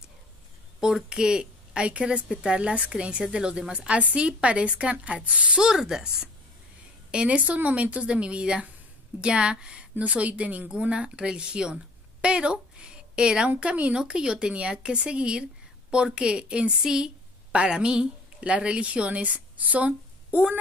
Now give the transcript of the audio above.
Porque hay que respetar las creencias de los demás, así parezcan absurdas. En estos momentos de mi vida ya no soy de ninguna religión, pero era un camino que yo tenía que seguir porque en sí, para mí, las religiones son una.